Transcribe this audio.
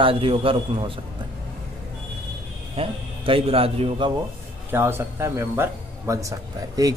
बिरादरियों का रुकन हो सकता है? कई बिरादरियों का वो क्या हो सकता है, मेंबर बन सकता है। एक।